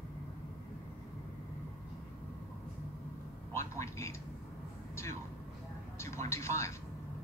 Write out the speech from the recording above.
1.8, 2, 2.25.